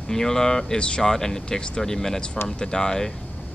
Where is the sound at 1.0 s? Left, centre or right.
Centre.